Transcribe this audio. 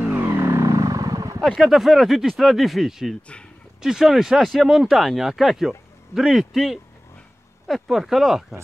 Al Cataferra tutti strade difficili. Ci sono i sassi a montagna, cacchio, dritti e porca loca.